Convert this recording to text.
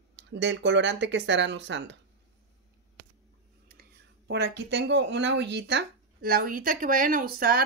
del colorante que estarán usando. Por aquí tengo una ollita. La ollita que vayan a usar.